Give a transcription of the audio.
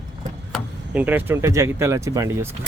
Interest ఉంటే జగిత్యాల వచ్చి బండి చూసుకో.